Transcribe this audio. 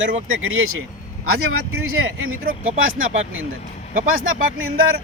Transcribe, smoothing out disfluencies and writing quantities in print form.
દર વખતે કરીએ છીએ. આજે વાત કરવી છે એ મિત્રો કપાસના પાકની અંદર. કપાસના પાકની અંદર.